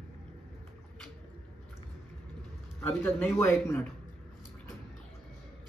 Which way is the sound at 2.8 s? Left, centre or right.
Centre.